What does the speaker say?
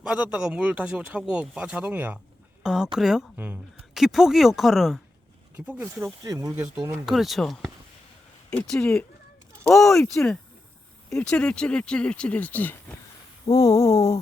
빠졌다가 물 다시 차고 자동이야. 아, 그래요? 응. 기포기 역할은? 기포기는 필요 없지. 물 계속 도는데. 그렇죠. 입질이, 오, 입질. 입질, 입질, 입질, 입질, 입질. 오.